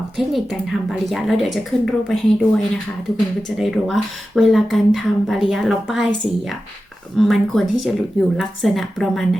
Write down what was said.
เทคนิคการทำบาลิยะแล้วเดี๋ยวจะขึ้นรูปไปให้ด้วยนะคะ ทุกคนก็จะได้รู้ว่าเวลาการทำบาลิยะเราป้ายสีอ่ะมันควรที่จะอยู่ลักษณะประมาณไหน